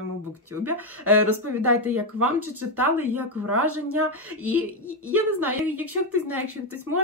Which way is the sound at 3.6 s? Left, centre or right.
Right.